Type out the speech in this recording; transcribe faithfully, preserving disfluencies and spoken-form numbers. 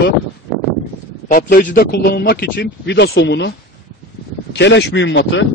Patlayıcıda kullanılmak için vida somunu, keleş mühimmatı.